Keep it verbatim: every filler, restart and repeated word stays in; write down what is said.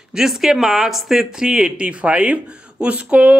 जिसके मार्क्स थे तीन सौ पचासी, उसको।